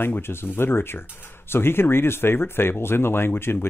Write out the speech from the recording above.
Languages and literature, so he can read his favorite fables in the language in which